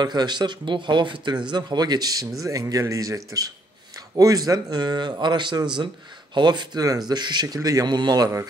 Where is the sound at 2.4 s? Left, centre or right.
Right.